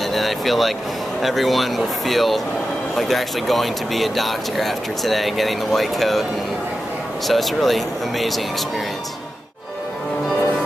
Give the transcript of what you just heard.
And I feel like everyone will feel like they're actually going to be a doctor after today, getting the white coat, and so it's a really amazing experience.